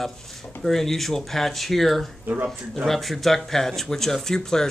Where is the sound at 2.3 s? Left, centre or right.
Right.